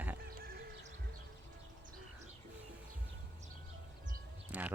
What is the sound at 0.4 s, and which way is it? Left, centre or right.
Music, right.